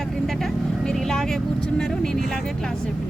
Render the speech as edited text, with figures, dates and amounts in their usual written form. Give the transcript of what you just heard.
క్రిందట మీరు ఇలాగే కూర్చున్నారు, నేను ఇలాగే క్లాస్ చెప్పిన.